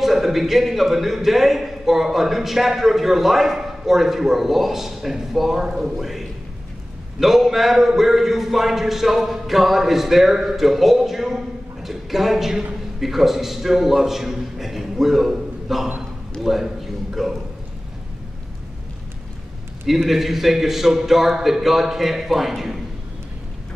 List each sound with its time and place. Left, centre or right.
0.0 s a man's voice: centre
16.0 s a sound: centre
19.9 s a man's voice: centre